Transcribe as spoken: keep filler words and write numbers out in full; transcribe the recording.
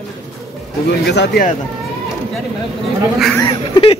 तू भी उनके साथ ही आया था।